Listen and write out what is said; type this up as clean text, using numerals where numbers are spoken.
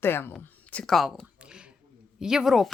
Тему. Цікаво. Європа.